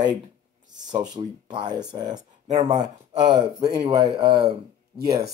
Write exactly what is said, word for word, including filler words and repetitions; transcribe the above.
They socially biased ass. Never mind. Uh, but anyway, um, yes.